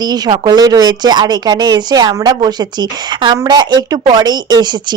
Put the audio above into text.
সকলে রয়েছে। আর এখানে এসে আমরা বসেছি, আমরা একটু পরেই এসেছি।